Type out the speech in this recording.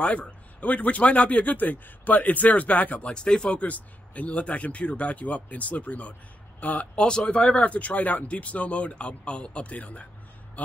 Driver, which might not be a good thing, but it's there as backup. Like, stay focused and let that computer back you up in slippery mode. Also, if I ever have to try it out in deep snow mode, I'll update on that.